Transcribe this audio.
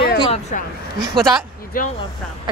You don't love Trump. What's that? You don't love Trump.